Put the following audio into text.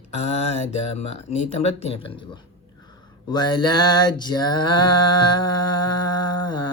আদামা নিতে আমরা তিন টান দিব। ওয়ালা।